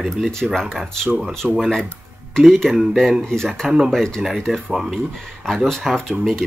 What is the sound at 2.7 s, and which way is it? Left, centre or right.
Speech, centre.